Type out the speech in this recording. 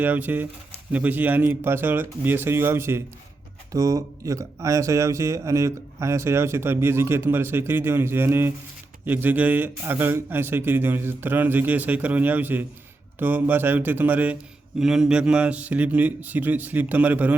આવશે અને પછી આની પાછળ બે સહીઓ આવશે. તો એક અહીંયા સહી આવશે અને એક અહીંયા સહી આવશે. તો આ બે જગ્યાએ તમારે સહી કરી દેવાની છે અને એક જગ્યાએ આગળ અહીં સહી કરી દેવાની છે. ત્રણ જગ્યાએ સહી કરવાની આવશે. તો બસ, આવી રીતે તમારે યુનિયન બેંકમાં સ્લીપ તમારે ભરવાની.